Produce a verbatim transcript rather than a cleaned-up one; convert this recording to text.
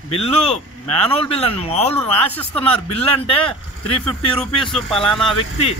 Bill manual bill అని మామూలు రాసిస్తున్నారు. Bill అంటే three fifty rupees పలానా వ్యక్తి.